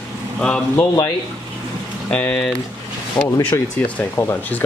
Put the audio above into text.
Low light, and oh, let me show you Tia's tank. Hold on, she's